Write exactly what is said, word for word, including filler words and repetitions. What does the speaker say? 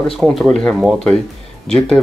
Esse controle remoto aí de T